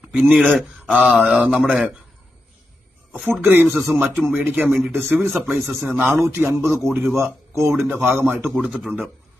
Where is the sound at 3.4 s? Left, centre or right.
Right.